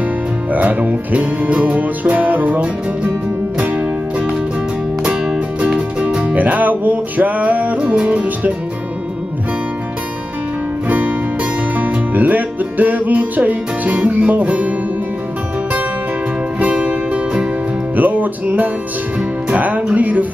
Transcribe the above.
I don't care what's right or wrong, and I won't try to understand. Let the devil take tomorrow. Lord, tonight I need a